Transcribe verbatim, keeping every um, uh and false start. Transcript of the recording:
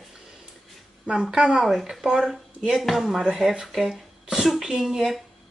Mam kawałek por, jedną marchewkę, cukinię.